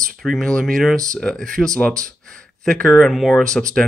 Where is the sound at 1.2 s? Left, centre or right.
Centre.